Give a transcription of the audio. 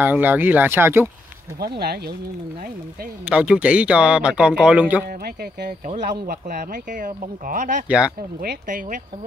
Là ghi là sao chú? Thụ phấn là ví dụ như mình lấy mình cái Đâu chú chỉ cho bà con coi luôn chú. Mấy cái chỗ lông hoặc là mấy cái bông cỏ đó. Dạ. Cái mình quét đi quét.